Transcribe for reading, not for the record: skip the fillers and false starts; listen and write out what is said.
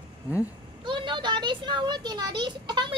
Hmm? Oh no, Daddy, it's not working, Daddy. Help me.